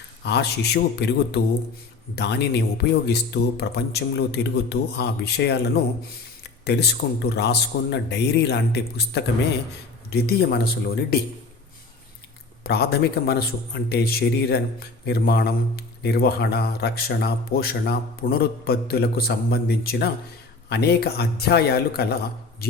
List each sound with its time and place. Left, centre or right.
0.3 s a man's voice: left
12.6 s a man's voice: left